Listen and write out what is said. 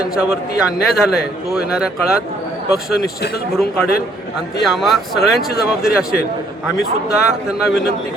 त्यांच्यावरती अन्याय झाला आहे तो येणाऱ्या काळात पक्ष निश्चितच भरून काढेल आणि ती आम्हा सगळ्यांची जबाबदारी असेल. आम्ही सुद्धा त्यांना विनंती.